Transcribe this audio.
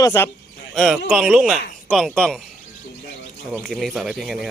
รศัพท์เออกล้องลุงอ่ะกล้อง ครับผมคลิปนี้ฝากไว้เพียงแค่นี้ครับ